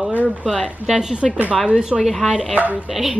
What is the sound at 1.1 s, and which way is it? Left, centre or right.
Speech, right.